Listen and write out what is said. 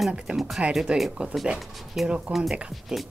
なくても買えるということで喜んで買ってい